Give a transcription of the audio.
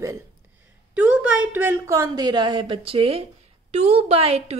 2/12 कौन दे रहा है बच्चे? 2/12।